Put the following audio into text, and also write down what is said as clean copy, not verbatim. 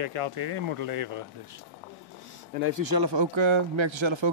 Ik altijd in moeten leveren. Dus. En heeft u zelf ook, merkt u zelf ook